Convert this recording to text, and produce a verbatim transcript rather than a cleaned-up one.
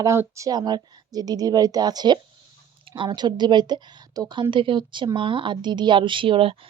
হচ্ছে আমার যে দিদির বাড়িতে আছে, আমার ছোট দিদির বাড়িতে, তো ওখান থেকে হচ্ছে মা আর দিদি আরুষি ওরা।